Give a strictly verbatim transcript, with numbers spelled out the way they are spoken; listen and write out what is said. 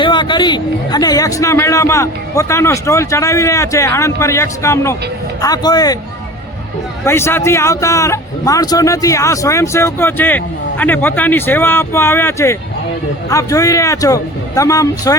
સેવા કરી અને યક્ષના મેળામાં પોતાનો સ્ટોલ ચડાવી રહ્યા છે આણંદ પર યક્ષ ગામનો. આ કોઈ પૈસાથી આવતા માણસો નથી, આ સ્વયંસેવકો છે અને પોતાની સેવા આપવા આવ્યા છે. આપ જોઈ રહ્યા છો તમામ સ્વયં.